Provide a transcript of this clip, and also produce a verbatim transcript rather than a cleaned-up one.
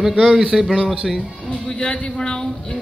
તમે કયો વિષય ભણાવો છો અહીં? હું ગુજરાતી ભણાવું.